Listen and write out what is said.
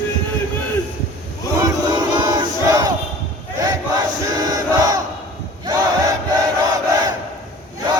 Kurtuluş yok tek başına, ya hep beraber ya.